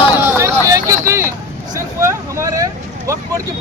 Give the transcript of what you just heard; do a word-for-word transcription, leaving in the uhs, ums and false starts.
सिर्फ एक ही नहीं, सिर्फ हमारे वक्फ बोर्ड की।